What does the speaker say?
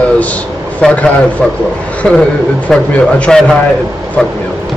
Fuck high and fuck low. It fucked me up. I tried high, it fucked me up.